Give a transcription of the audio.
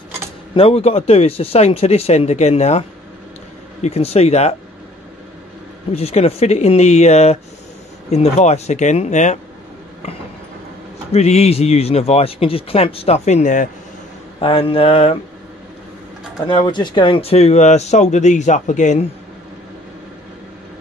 Now all we've got to do is the same to this end again now. You can see that. We're just going to fit it in the vise again now. It's really easy using a vise. You can just clamp stuff in there, and now we're just going to solder these up again.